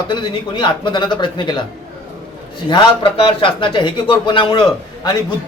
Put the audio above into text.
त्यांनी कोणी आत्मदानाचा प्रयत्न केला. ह्या प्रकार शासनाच्या हेकेखोरपणामुळं आणि.